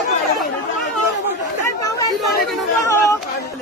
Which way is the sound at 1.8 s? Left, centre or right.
Centre.